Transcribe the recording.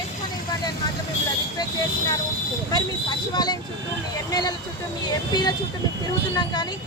చేసుకొని ఇవ్వండి అని మాత్రం మిమ్మల్ని రిక్వెస్ట్ చేస్తున్నాను. మరి మీ సచివాలయం చుట్టూ, మీ ఎమ్మెల్యేల చుట్టూ, మీ ఎంపీల చుట్టూ మేము తిరుగుతున్నాం కానీ.